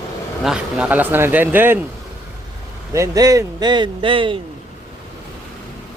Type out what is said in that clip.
Na, kinakalas na ng Denden. Denden, Den, Den.